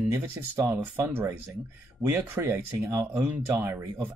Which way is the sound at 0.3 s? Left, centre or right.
Right.